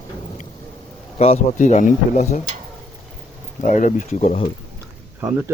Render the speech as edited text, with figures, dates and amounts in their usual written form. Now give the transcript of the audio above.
কাগজপাতি running fail আছে, গাড়িটা বিক্রি করা হবে। সামনেটা।